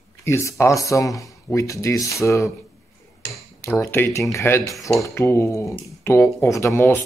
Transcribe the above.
Is awesome with this rotating head for two of the most